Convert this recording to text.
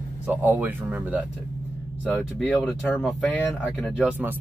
So always remember that too. So to be able to turn my fan, I can adjust my